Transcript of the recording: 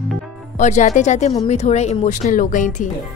और जाते जाते मम्मी थोड़ा इमोशनल हो गई थी।